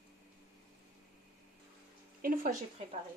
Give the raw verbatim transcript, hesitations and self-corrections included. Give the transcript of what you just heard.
Une fois j'ai préparé.